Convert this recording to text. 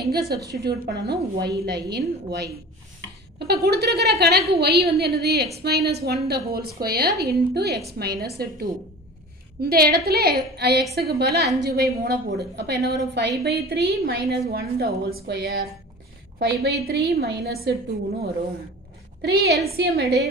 எங்கே சப்ஸ்டிடியூட் பண்ணணும்? ஒய்ல, இன் ஒய். அப்போ கொடுத்துருக்கிற கணக்கு ஒய் வந்து என்னது? X minus 1 the whole square into x minus 2. இந்த இடத்துல எக்ஸுக்கு பதிலாக 5 பை 3 போடு. அப்போ என்ன வரும்? 5 by 3 minus 1 the whole square 5 by 3 minus 2ன்னு வரும். 3 எல்சிஎம் எடு.